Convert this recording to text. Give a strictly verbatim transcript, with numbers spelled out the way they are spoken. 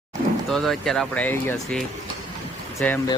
તો તો અત્યારે આપણે આવી ગયા છીએ જય અંબે.